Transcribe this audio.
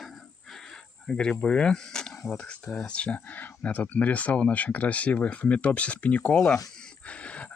Грибы. Вот, кстати, у меня тут нарисован очень красивый фомитопсис пиникола.